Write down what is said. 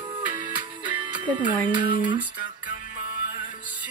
Good morning.